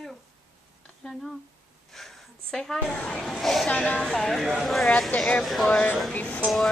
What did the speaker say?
I don't know. Say hi. Hi, Shauna. Hi. We're at the airport before.